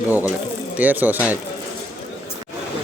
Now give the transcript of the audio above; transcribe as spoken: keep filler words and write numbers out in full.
જો ક્વોલિટી, તેરસો સાઠ.